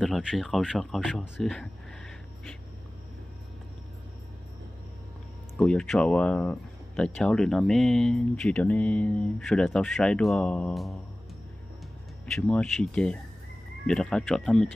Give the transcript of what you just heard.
Từ là chỉ khâu so xứ. Cô yêu trọ và tại cháu luyện nó mấy chỉ đó nên sự để tao sai đua chỉ mua chỉ chế giờ đã có trọ thăm.